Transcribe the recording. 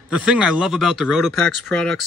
The thing I love about the Rotopax products